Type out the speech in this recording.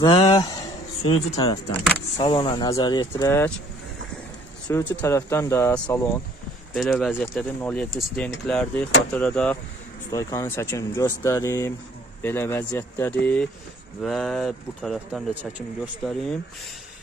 Və sürücü tərəfdən salona nəzər yetirək. Sürücü tərəfdən də salon belə vəziyyətdədir. 07 sideniklərdir. Xatırladaq, stoykanı çəkim göstərim. Belə vəziyyətdədir və bu tərəfdən də çəkim göstərim.